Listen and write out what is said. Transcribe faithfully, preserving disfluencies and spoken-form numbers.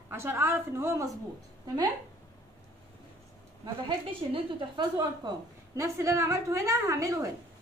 عشان اعرف ان هو مظبوط. تمام. ما بحبش ان انتوا تحفظوا أرقام، نفس اللي أنا عملته هنا هعمله هنا.